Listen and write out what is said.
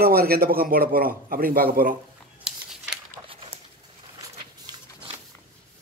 Mark எந்த பக்கம் போட போகிறோம் அப்படின்னு பார்க்க போகிறோம்.